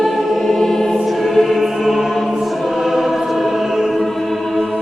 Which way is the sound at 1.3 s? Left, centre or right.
Centre.